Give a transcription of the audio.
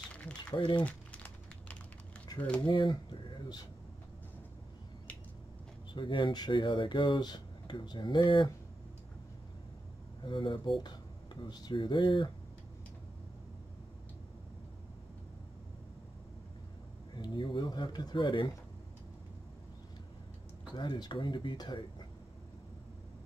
It's fighting. Try it again. There it is. So again, show you how that goes. It goes in there, and then that bolt goes through there. And you will have to thread him. That is going to be tight.